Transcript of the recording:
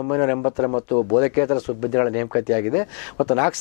989 ಬೋಧಕೇತರ ಸಿಬ್ಬಂದಿಗಳ ನೇಮಕಾತಿಯಾಗಿದೆ ಮತ್ತು 4.